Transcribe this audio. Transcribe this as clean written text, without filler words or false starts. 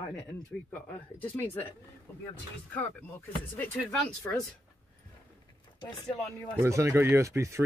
It, and we've got it just means that we'll be able to use the car a bit more because it's a bit too advanced for us. We're still on USB. Well, it's only got USB 3.